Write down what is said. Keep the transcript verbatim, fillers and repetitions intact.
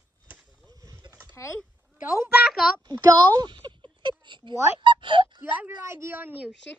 Hey, don't back up. Don't. What? You have your I D on you. Shake.